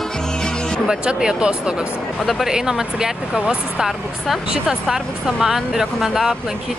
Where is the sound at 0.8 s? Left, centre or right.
Centre.